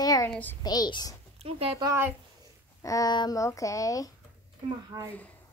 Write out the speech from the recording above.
There in his face. Okay, bye. Okay. I'm gonna hide.